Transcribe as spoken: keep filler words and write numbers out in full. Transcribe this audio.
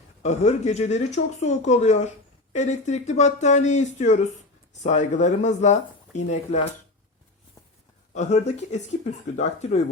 Ahır geceleri çok soğuk oluyor. Elektrikli battaniye istiyoruz. Saygılarımızla inekler. Ahırdaki eski püskü daktiloyu.